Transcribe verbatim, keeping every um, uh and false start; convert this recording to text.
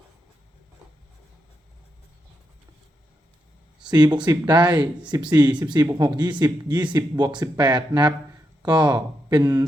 สี่บวกสิบ ได้ สิบสี่ สิบสี่บวกหก ยี่สิบ ยี่สิบบวกสิบแปด นะครับ ก็เป็น